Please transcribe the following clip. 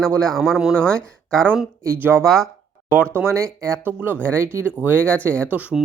না বলে আমার মনে হয়, কারণ এই জবা বর্তমানে এতগুলো ভ্যারাইটির হয়ে গেছে, এত সুন্দর।